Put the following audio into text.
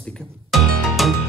Stick.